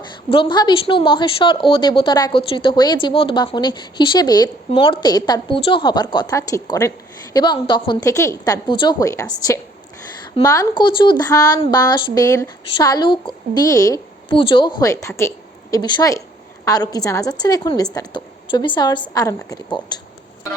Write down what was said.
ব্রহ্মা, বিষ্ণু, মহেশ্বর ও দেবতারা একত্রিত হয়ে জীমূতবাহনে হিসেবে মর্তে তার পুজো হবার কথা ঠিক করেন এবং তখন থেকেই তার পুজো হয়ে আসছে। মান, কচু, ধান, বাঁশ, বেল, শালুক দিয়ে পুজো হয়ে থাকে। এ বিষয়ে আরও কি জানা যাচ্ছে দেখুন বিস্তারিত। 24 আওয়ার্স আরামবাগের রিপোর্ট।